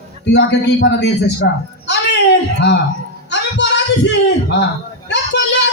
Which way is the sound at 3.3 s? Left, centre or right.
Left.